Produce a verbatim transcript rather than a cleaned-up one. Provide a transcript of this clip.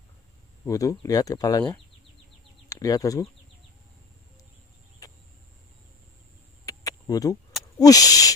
Tuh, lihat kepalanya. Lihat bosku. Tuh. Wush.